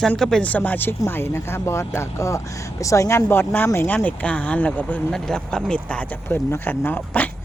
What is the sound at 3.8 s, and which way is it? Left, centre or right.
Speech, centre.